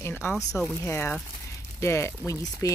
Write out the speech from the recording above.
And also we have that when you spend